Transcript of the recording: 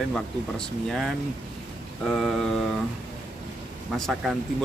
Waktu peresmian masakan Timur.